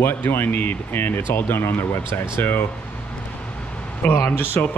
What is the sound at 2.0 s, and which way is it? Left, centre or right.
Speech, left.